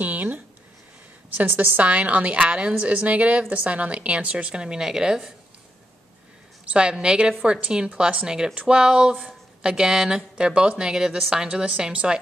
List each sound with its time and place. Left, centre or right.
0.0 s a sound: right
1.8 s a woman's voice: right
6.6 s speech: centre